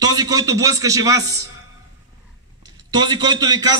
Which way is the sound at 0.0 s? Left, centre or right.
Centre.